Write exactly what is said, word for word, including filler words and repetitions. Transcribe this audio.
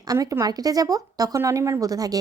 আমি একটু মার্কেটে যাব। তখন অনির্বাণ বলতে থাকে।